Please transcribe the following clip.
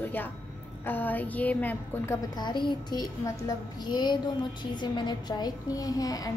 तो या ये मैं आपको उनका बता रही थी, मतलब ये दोनों चीज़ें मैंने ट्राई किए हैं। एंड।